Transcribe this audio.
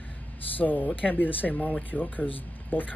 So it can't be the same molecule because both